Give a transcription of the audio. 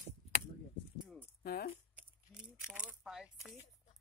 Two, Huh? 3, 4, 5, 6.